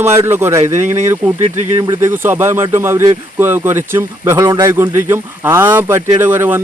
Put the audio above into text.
മായിട്ടുള്ള കുര ഇതിനിങ്ങനെ ഇങ്ങനെ കൂട്ടിയിട്ട് കഴിയുമ്പോഴത്തേക്ക് സ്വാഭാവികമായിട്ടും അവർ കുരച്ചും ബഹളം ഉണ്ടായിക്കൊണ്ടിരിക്കും. ആ പട്ടിയുടെ കുര വന്ന്.